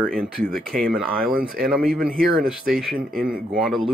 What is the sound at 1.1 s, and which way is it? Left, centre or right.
Speech, right.